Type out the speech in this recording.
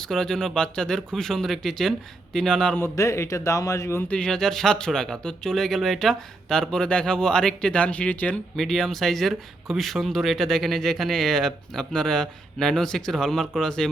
করার জন্য বাচ্চাদের খুবই সুন্দর একটি চেন, 3 আনার মধ্যে। এটার দাম আসবে 29,700 টাকা। তো চলে গেল এটা। তারপরে দেখাবো আরেকটি ধানসিঁড়ি চেন, মিডিয়াম সাইজের, খুবই সুন্দর। এটা দেখেন, এই যে এখানে আপনার 916-এর হলমার্ক করা আছে।